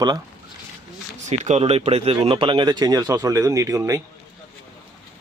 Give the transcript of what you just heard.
Seat cover కూడా ఇప్పుడైతే ఉన్న పరంగా అయితే చేంజ్ చేయాల్సిన అవసరం లేదు, నీట్గా ఉన్నాయి.